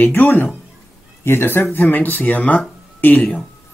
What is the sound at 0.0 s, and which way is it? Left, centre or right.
Speech, left.